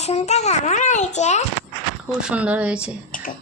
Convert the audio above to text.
শুনতে কেমন হয়েছে? খুব সুন্দর হয়েছে।